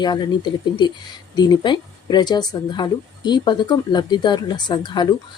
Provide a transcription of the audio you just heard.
చేయాలని తెలిపింది. దీనిపై ప్రజా సంఘాలు, ఈ పథకం లబ్ధిదారుల సంఘాలు,